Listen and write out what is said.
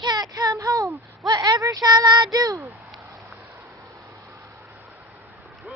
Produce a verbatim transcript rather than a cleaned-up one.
Can't come home. Whatever shall I do?